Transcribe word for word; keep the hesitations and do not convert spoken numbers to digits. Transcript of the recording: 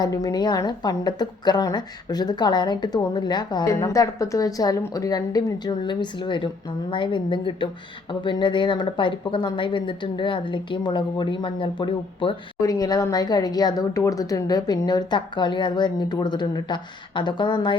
അലുമിനിയമാണ്, പണ്ടത്തെ കുക്കറാണ്. പക്ഷെ ഇത് കളയാനായിട്ട് തോന്നില്ല. കാരണം എന്ത് അടുപ്പത്ത് വെച്ചാലും ഒരു രണ്ട് മിനിറ്റിനുള്ളിൽ വിസിൽ വരും, നന്നായി വെന്തും കിട്ടും. അപ്പോൾ പിന്നെ ഇതേ നമ്മുടെ പരിപ്പൊക്കെ നന്നായി വെന്തിട്ടുണ്ട്. അതിലേക്ക് മുളക് പൊടി, മഞ്ഞൾപ്പൊടി, ഉപ്പ്, മുരിങ്ങയില നന്നായി കഴുകി അതും ഇട്ട് കൊടുത്തിട്ടുണ്ട്. പിന്നെ ഒരു തക്കാളി അത് വരിഞ്ഞിട്ട് കൊടുത്തിട്ടുണ്ട് കേട്ടോ. അതൊക്കെ നന്നായി.